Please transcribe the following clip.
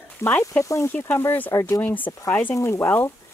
My pickling cucumbers are doing surprisingly well.